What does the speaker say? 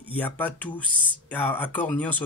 Il y a pas tout accord nyonso.